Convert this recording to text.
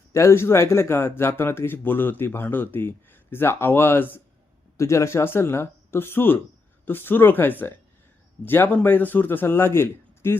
त्या दिवशी तू ऐकलं का, जाताना ती कशी बोलत होती, भांडत होती, तिचा आवाज तुझ्या लक्षात असेल ना? तो सूर ओळखायचा आहे. ज्या पण बाईचा सूर तसा लागेल ती.